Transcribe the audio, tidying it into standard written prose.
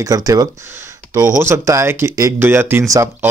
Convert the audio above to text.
करते वक्त। तो हो सकता है कि 1, 2 या 3 सांप।